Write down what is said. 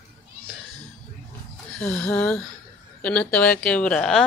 Ajá. Que no te vaya a quebrar.